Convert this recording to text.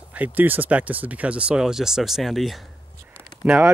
I do suspect this is because the soil is just so sandy. Now,